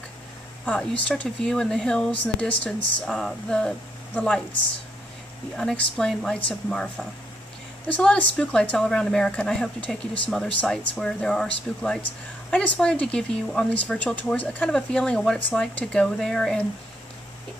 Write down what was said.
You start to view in the hills in the distance the lights, the unexplained lights of Marfa. There's a lot of spooklights all around America, and I hope to take you to some other sites where there are spook lights. I just wanted to give you, on these virtual tours, a kind of a feeling of what it's like to go there and